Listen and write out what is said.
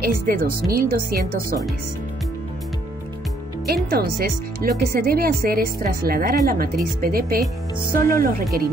es de 2.200 soles. Entonces, lo que se debe hacer es trasladar a la matriz PDP solo los requerimientos.